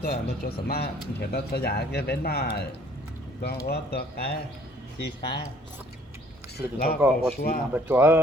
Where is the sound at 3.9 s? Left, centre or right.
Left.